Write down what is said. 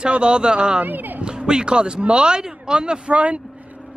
Tell all the, what do you call this, mud on the front.